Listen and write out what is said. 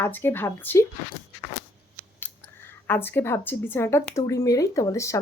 আজকে ভাবছি বিছানাটা তুড়ি মেরেই তোমাদের সামনে।